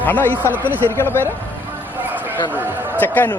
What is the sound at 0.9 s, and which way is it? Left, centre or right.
Speech, left.